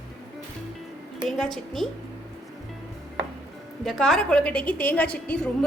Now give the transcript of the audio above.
தேங்காய் சட்னி. இந்த கார கொழுக்கட்டைக்கு தேங்காய் சட்னி ரொம்ப